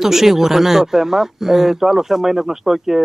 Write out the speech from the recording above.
Αυτό σίγουρα, ναι. Θέμα. Το άλλο θέμα είναι γνωστό και